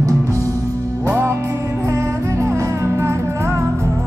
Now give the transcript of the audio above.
Walking hand in hand like lovers.